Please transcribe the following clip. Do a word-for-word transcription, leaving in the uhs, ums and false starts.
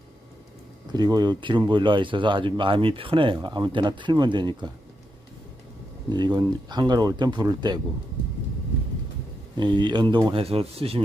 그리고 요 기름 보일러가 있어서 아주 마음이 편해요. 아무 때나 틀면 되니까. 이건 한가로울 땐 불을 떼고 이 연동을 해서 쓰시면.